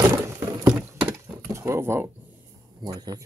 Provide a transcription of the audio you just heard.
12 volt work okay.